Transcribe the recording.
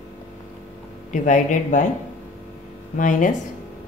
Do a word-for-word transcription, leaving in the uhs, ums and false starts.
Divided by minus.